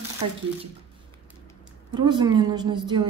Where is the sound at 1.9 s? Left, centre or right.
Centre.